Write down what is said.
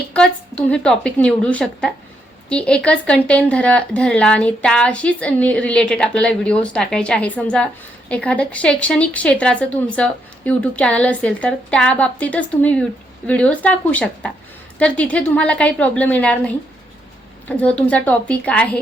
एकच तुम्ही टॉपिक निवडू शकता की एकच कंटेंट धरला आणि त्याशीच रिलेटेड आपल्याला व्हिडिओज टाकायचे आहे. समजा एखादं शैक्षणिक क्षेत्राचं तुमचं यूट्यूब चॅनल असेल तर त्या बाबतीतच तुम्ही व्हिडिओज टाकू शकता, तर तिथे तुम्हाला काही प्रॉब्लेम येणार नाही. जो तुमचा टॉपिक आहे.